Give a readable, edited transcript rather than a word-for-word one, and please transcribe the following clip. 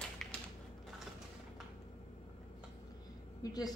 You just